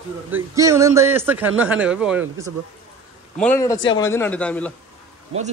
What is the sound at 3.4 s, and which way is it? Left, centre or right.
A man's voice, centre.